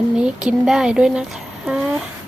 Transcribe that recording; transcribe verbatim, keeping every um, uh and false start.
อันนี้กินได้ด้วยนะคะ